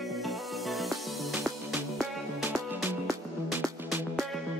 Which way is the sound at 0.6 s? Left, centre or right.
Centre.